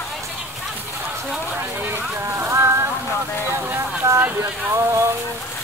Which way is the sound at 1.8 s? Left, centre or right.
Right.